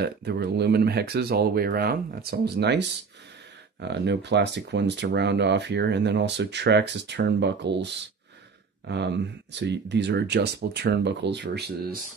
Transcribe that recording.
There were aluminum hexes all the way around. That's always nice. No plastic ones to round off here. And then also Traxxas turnbuckles. So these are adjustable turnbuckles versus